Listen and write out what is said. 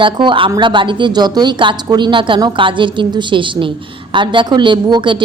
দেখো আমরা বাড়িতে যতই কাজ করি না কেন কাজের কিন্তু শেষ নেই। আর দেখো লেবুও কেটে।